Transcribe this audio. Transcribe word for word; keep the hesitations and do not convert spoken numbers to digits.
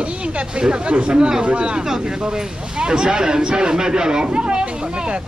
欸，有啥物无买？欸，虾仁，虾仁卖掉了。